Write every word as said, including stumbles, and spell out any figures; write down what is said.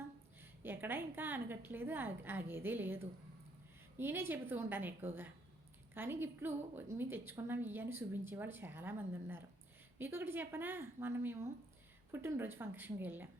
ఎక్కడా ఇంకా అనగట్లేదు, ఆగేదే లేదు. నేనే చెబుతూ ఉంటాను ఎక్కువగా. కానీ గిఫ్ట్లు మేము తెచ్చుకున్నాం ఇయ్యి అని చూపించే వాళ్ళు చాలామంది ఉన్నారు. మీకు ఒకటి చెప్పనా, మొన్న మేము పుట్టినరోజు ఫంక్షన్కి వెళ్ళాం.